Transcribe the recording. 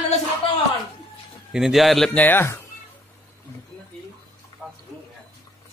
Ini dia airlipnya ya.